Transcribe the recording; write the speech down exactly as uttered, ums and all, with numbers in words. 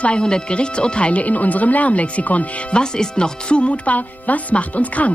zweihundert Gerichtsurteile in unserem Lärmlexikon. Was ist noch zumutbar? Was macht uns krank?